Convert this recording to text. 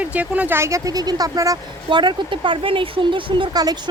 যে কোনো জায়গা থেকে কিন্তু আপনারা অর্ডার করতে পারবেন এই সুন্দর সুন্দর কালেকশন।